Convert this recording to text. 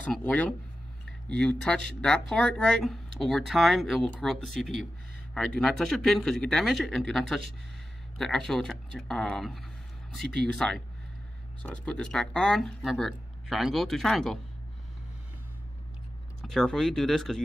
Some oil. You touch that part, right? Over time, it will corrode the CPU. All right, do not touch the pin because you can damage it, and do not touch the actual CPU side. So let's put this back on. Remember, triangle to triangle. Carefully do this because you